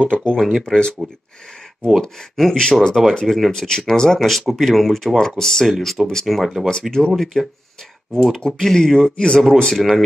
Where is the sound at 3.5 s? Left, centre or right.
Centre.